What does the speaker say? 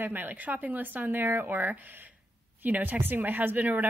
I have my like shopping list on there, or, you know, texting my husband or whatever.